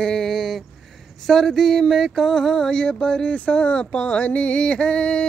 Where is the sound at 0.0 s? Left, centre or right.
Centre.